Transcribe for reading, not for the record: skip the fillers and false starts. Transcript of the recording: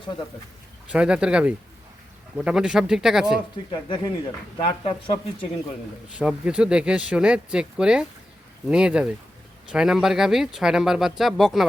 ছয় দাঁতের। ছয় দাঁতের গাভী, মোটামুটি সব ঠিকঠাক আছে? সব ঠিকঠাক, দেখে নিয়ে যাবে, দাঁত টাত সব কিছু চেকিং করে নিয়ে যাবে। সব কিছু দেখে শুনে চেক করে নিয়ে যাবে। 6 নাম্বার গাভী, 6 নাম্বার বাচ্চা, বকনা।